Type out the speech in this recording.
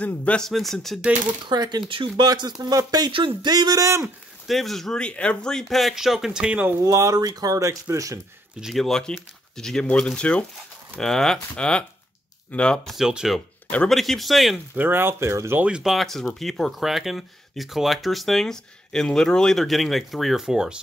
Investments, and today we're cracking two boxes from my patron, David M. David says, Rudy, every pack shall contain a lottery card expedition. Did you get lucky? Did you get more than two? Nope, still two. Everybody keeps saying they're out there. There's all these boxes where people are cracking these collectors things, and literally they're getting like three or four.